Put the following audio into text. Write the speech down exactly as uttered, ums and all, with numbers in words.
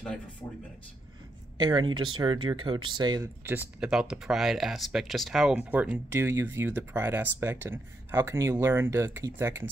Tonight for forty minutes. Aaron, you just heard your coach say just about the pride aspect. Just how important do you view the pride aspect, and how can you learn to keep that consistent?